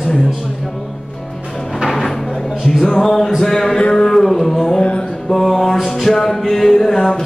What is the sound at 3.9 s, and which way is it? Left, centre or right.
Music, centre.